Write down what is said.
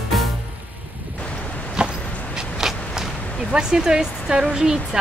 I właśnie to jest ta różnica.